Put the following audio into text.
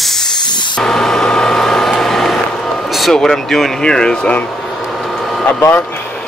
So what I'm doing here is I bought